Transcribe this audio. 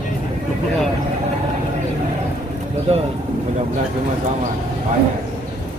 Ya. Betul. Mudah-mudahan semua sama. Banyak.